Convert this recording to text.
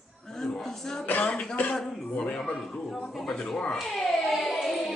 Nanti siapa ambil gambar dulu. Oh, ambil gambar dulu. Oh, baca doa.